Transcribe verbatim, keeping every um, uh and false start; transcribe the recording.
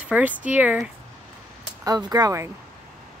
First year of growing.